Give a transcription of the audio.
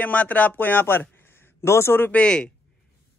मात्र आपको यहाँ पर 200 रुपये।